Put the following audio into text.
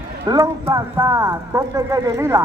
ลงซาซาตกใกล้ๆได้หลาย